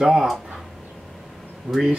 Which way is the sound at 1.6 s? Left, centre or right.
Centre.